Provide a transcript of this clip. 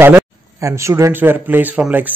And students were placed from like